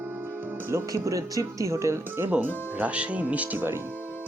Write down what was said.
লক্ষ্মীপুরের তৃপ্তি হোটেল এবং রাজশাহী মিষ্টি বাড়ি।